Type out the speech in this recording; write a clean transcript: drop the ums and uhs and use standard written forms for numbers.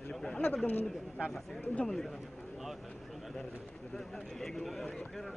అన్న కొంచెం ముందుకు, కొంచెం ముందుకు.